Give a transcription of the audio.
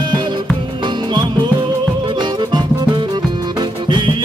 Com amor.